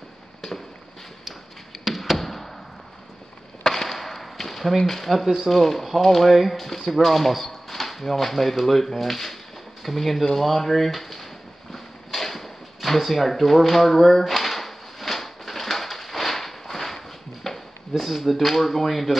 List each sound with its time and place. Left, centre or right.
1.9 s tap: centre
3.6 s chop: centre
5.2 s speech: centre
5.5 s speech: centre
11.7 s a sound: centre